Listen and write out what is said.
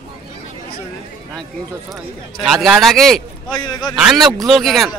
हात गाडा के हान्न लोकी खान।